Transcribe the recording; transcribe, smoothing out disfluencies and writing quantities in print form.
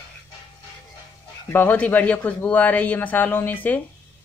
बहुत ही बढ़िया खुशबू आ रही है मसालों में से।